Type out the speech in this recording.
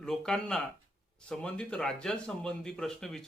लोकांना संबंधित राज्यांसंबंधी प्रश्न.